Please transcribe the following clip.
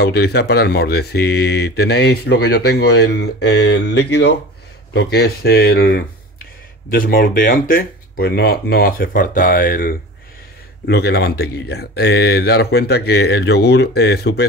Utilizar para el molde. Si tenéis lo que yo tengo, el líquido, lo que es el desmoldeante, pues no hace falta lo que es la mantequilla. Daros cuenta que el yogur